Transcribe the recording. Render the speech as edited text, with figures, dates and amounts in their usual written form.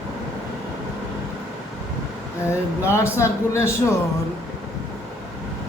Blood circulation.